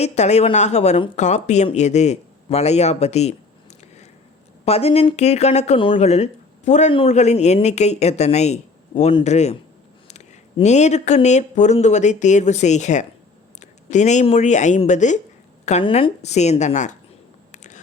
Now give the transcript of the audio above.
தலைவனாக வரும் காப்பியம் எது? வளையாபதி. 18 கீழ்கணக்கு நூல்களுள் புற நூல்களின் எண்ணிக்கை எத்தனை? 1. நேருக்கு நேர் பொருந்துவதை தேர்வு செய்க. திணைமொழி 50, கண்ணன் சேந்தனார்.